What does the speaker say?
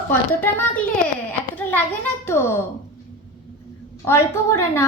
কতটা মাখলে? এতটা লাগে না তো, অল্প করে না।